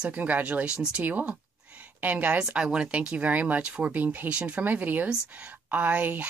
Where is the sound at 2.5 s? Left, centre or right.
Centre.